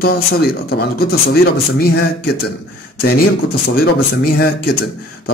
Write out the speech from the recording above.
صغيرة. طبعا القطة الصغيرة بسميها kitten. تاني، القطة الصغيرة بسميها kitten. طب.